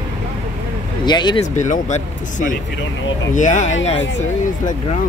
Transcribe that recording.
Yeah, it is below, but see. But if you don't know about Yeah, it's like ground.